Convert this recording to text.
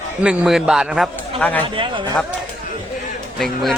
10,000 บาทนะครับว่าไงนะครับ10,000